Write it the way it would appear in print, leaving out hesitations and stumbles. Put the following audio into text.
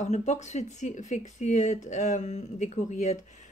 Auch eine Box fixiert, dekoriert.